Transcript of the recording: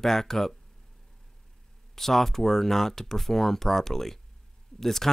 Backup software not to perform properly. It's kind